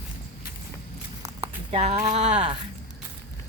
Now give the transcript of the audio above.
จ้า